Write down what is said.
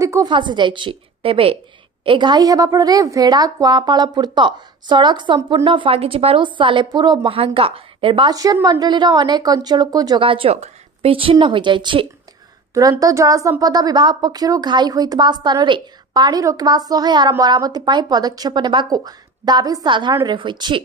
ନଦୀକୁ ଭାସିଯାଇଛି। ତେବେ ଏ ଘାଇ ହେବା ଫଳରେ ଭେଡ଼ା କୁଆପାଳ ପୂର୍ତ୍ତ ସଡ଼କ ସମ୍ପୂର୍ଣ୍ଣ ଭାଙ୍ଗିଯିବାରୁ ସାଲେପୁର ଓ ମାହାଙ୍ଗା ନିର୍ବାଚନ ମଣ୍ଡଳୀର ଅନେକ ଅଞ୍ଚଳକୁ ଯୋଗାଯୋଗ ବିଚ୍ଛିନ୍ନ ହୋଇଯାଇଛି। ତୁରନ୍ତ ଜଳସମ୍ପଦ ବିଭାଗ ପକ୍ଷରୁ ଘାଇ ହୋଇଥିବା ସ୍ଥାନରେ ପାଣି ରୋକିବା ସହ ଏହାର ମରାମତି ପାଇଁ ପଦକ୍ଷେପ ନେବାକୁ ଦାବି ସାଧାରଣରେ ହୋଇଛି।